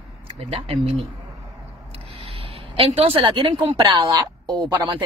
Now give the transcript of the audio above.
¿Verdad? En Mini. Entonces la tienen comprada o para mantener.